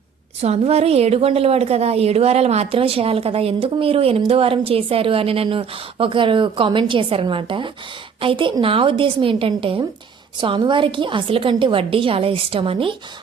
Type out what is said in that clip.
స్వామివారు ఏడుకొండలవాడు కదా, 7 వారాలు మాత్రమే చేయాలి కదా, ఎందుకు మీరు 8వ వారం చేశారు అని నన్ను ఒకరు కామెంట్ చేశారనమాట. అయితే నా ఉద్దేశం ఏంటంటే స్వామివారికి అసలు కంటే వడ్డీ చాలా ఇష్టమని.